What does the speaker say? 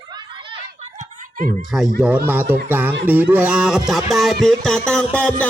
ให้ย้อนมาตรงกลางดีด้วยอาครับจับได้พลิกจะตั้งป้อม